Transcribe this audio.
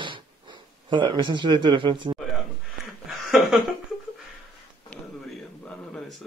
Hele, myslím si, že tady tu referenci Jan. Dobrý, jmenuje se.